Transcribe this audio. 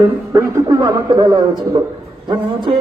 ওইটুকু আমাকে বলা হয়েছিল যে নিচে।